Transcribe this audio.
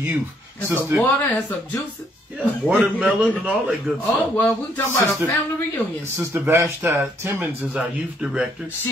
Youth. And some water and some juices. Yeah, watermelon and all that good stuff. Oh, well, we talking about a family reunion. Sister Vashti Timmons is our youth director.